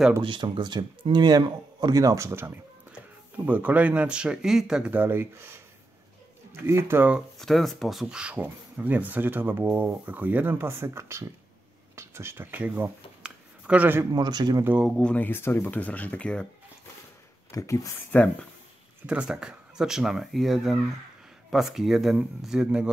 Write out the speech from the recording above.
Albo gdzieś tam w gazecie. Nie miałem oryginału przed oczami. Tu były kolejne trzy i tak dalej. I to w ten sposób szło. Nie, w zasadzie to chyba było jako jeden pasek, czy coś takiego. W każdym razie może przejdziemy do głównej historii, bo to jest raczej taki wstęp. I teraz tak, zaczynamy. Jeden, paski jeden z jednego.